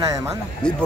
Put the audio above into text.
De mano.